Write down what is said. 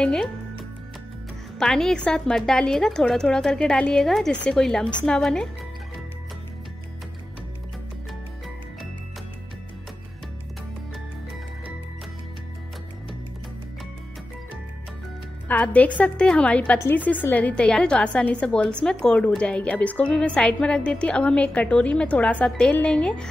लेंगे। पानी एक साथ मत डालिएगा, थोड़ा थोड़ा करके डालिएगा जिससे कोई लम्प्स ना बने। आप देख सकते हैं हमारी पतली सी स्लरी तैयार है जो आसानी से बॉल्स में कोट हो जाएगी। अब इसको भी मैं साइड में रख देती हूँ। अब हम एक कटोरी में थोड़ा सा तेल लेंगे।